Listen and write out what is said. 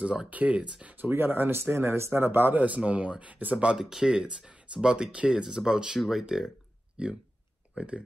Is our kids. So we got to understand that it's not about us no more. It's about the kids. It's about the kids. It's about you right there. You right there.